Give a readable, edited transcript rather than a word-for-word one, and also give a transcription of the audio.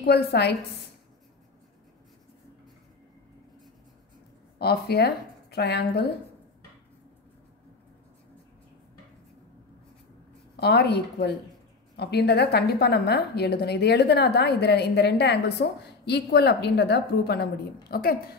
Equal sides of a triangle are equal அப்படின்றத கண்டிப்பாக நம்ம எழுதணும். இது எழுதுனா தான் இதில் இந்த ரெண்டு ஆங்கிள்ஸும் ஈக்குவல் அப்படின்றத ப்ரூவ் பண்ண முடியும். ஓகே.